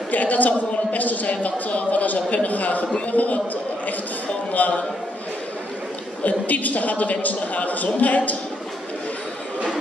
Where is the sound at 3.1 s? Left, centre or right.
Left.